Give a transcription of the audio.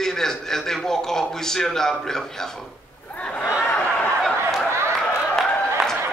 Then as they walk off, we say under our breath, heifer.